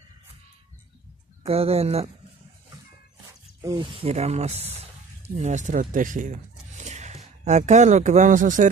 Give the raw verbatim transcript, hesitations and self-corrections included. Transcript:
Cadena y giramos nuestro tejido. Acá lo que vamos a hacer.